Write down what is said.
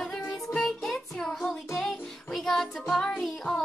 Weather is great, it's your holy day. We got to party all.